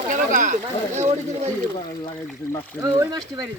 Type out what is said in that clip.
ওই মাছটি বাইরে।